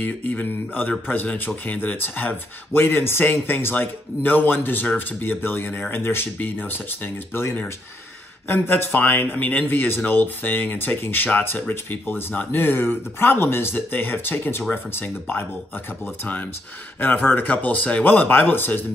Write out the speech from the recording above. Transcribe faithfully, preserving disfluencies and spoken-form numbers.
Even other presidential candidates have weighed in saying things like, no one deserves to be a billionaire and there should be no such thing as billionaires. And that's fine. I mean, envy is an old thing and taking shots at rich people is not new. The problem is that they have taken to referencing the Bible a couple of times. And I've heard a couple say, well, in the Bible it says the